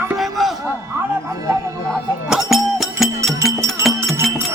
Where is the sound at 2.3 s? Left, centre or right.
Centre.